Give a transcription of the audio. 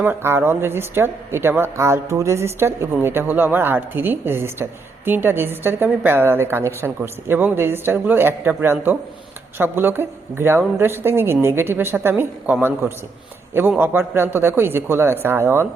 আমার R1 register, এটা আমার R2 register এবং এটা হলো আমার R3 register. তিনটা রেজিস্টারকে আমি প্যারালালে কানেকশন করছি এবং রেজিস্টারগুলোর একটা প্রান্ত সবগুলোকে গ্রাউন্ডের সাথে নাকি নেগেটিভের সাথে আমি কমান করছি এবং অপর প্রান্ত দেখো এই যে খোলা রাখছে I1।